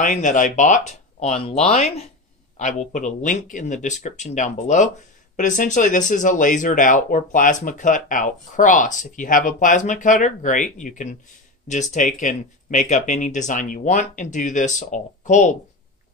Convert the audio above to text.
That I bought online. I will put a link in the description down below. But essentially this is a lasered out or plasma cut out cross. If you have a plasma cutter, great. You can just take and make up any design you want and do this all cold.